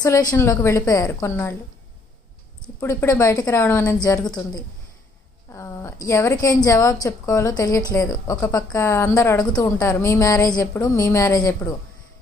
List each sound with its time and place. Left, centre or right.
0.0 s a woman's voice: centre
2.8 s a woman's voice: centre
5.5 s a woman's voice: centre